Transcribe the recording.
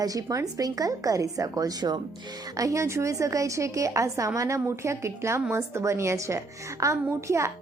પણ સ્પ્રિંકલ કરી શકો છો. અહીંયા જોઈ શકાય છે કે આ સામાના મુઠિયા કેટલા મસ્ત બન્યા છે. આ મુઠિયા.